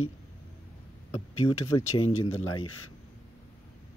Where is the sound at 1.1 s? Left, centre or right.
Left.